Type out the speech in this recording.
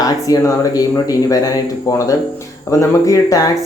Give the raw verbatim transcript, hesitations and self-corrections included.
ടാക്സിയാണ് നമ്മുടെ ഗെയിമിലോട്ട് ഇനി വരാനായിട്ട് പോണത്. അപ്പോൾ നമുക്ക് ഈ ടാക്സി.